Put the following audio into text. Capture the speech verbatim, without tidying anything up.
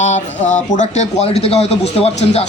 আর প্রোডাক্টের কোয়ালিটি থেকে হয়তো বুঝতে পারছেন যে।